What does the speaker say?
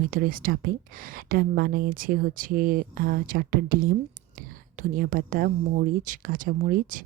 ভিতরে স্টাফিং। এটা আমি বানিয়েছি হচ্ছে 4টা ডিম, ধনিয়া পাতা, মরিচ, কাঁচা মরিচ।